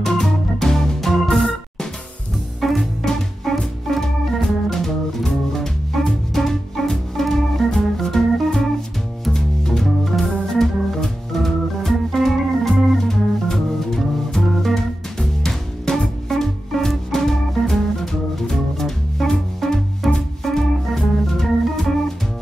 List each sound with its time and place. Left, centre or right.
0.0 s organ: centre
2.6 s music: centre
3.5 s organ: centre
9.3 s music: centre
9.8 s organ: centre
13.0 s music: centre
20.9 s organ: centre